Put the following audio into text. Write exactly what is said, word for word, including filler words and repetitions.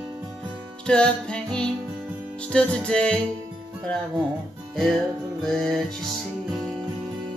Still have pain, still today, but I won't ever let you see.